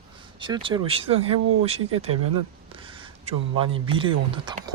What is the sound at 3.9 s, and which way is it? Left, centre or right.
Speech, centre.